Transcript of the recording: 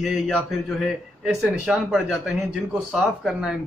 है या फिर जो है ऐसे निशान पड़ जाते हैं जिनको साफ़ करना।